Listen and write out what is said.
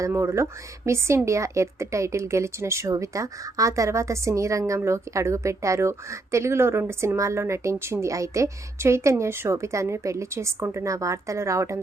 2013లో miss India earth title గెలిచిన శోభిత ఆ తర్వాత సినీ రంగంలోకి అడుగుపెట్టారు. తెలుగులో 2 సినిమాల్లో నటించింది. అయితే చైతన్య శోభితను పెళ్లి చేసుకుంటున్న వార్తలు రావడం.